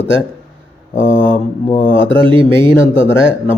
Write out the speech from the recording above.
ಅದರಲ್ಲಿ ಮೇಯ್ನ್ ಅಂತಂದರೆ ನಮ್ಮ.